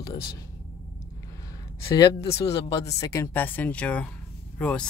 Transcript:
So yep, this was about the second passenger row.